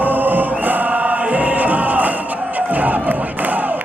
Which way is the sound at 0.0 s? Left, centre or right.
Right.